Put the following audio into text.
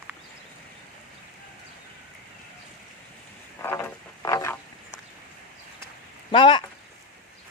Ma, Wak.